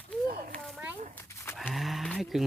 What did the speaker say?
นี่หน่อไม้ ว้ายคือ